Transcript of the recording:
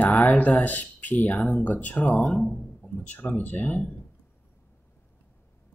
알다시피, 아는 것처럼, 뭐처럼 이제.